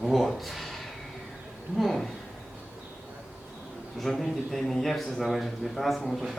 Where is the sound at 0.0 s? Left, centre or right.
Centre.